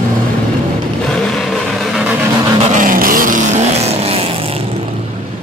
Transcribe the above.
(no speech)